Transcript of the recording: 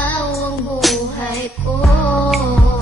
Ang buhay ko.